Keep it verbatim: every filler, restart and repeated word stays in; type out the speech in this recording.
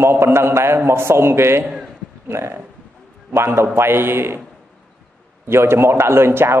មកប៉ុណ្ណឹងដែរ មកសុំគេណា បានទៅវាយយកច្រមុះដាក់លើចៅ។